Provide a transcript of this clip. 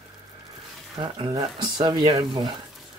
Ah, là, ça vient bon.